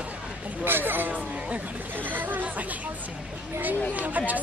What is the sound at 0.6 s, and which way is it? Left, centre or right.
Speech, right.